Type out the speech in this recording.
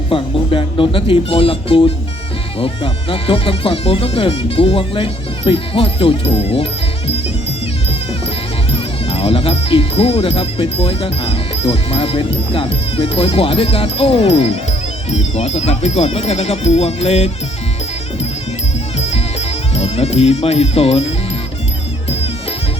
ฝั่งมุมแดงนนททีพลหลักบุญ พบกับนักชกทางฝั่งมุมน้ำเงินภูวังเล็กสิทธิ์พ่อโจโฉ เอาละครับอีกคู่นะครับเป็นมวยกันอ้าวจดมาเป็นกัดเป็นมวยขวาด้วยกันโอ้ ทีมขวาสกัดไปก่อนเหมือนกันนะครับภูวังเล็กนนททีไม่สน